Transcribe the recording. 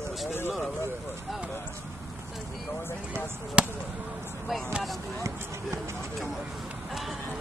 Wait, no, I don't. Yeah, come on.